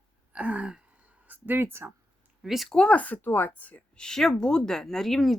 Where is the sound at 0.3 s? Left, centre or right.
Right.